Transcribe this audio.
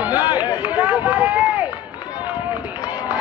Nice.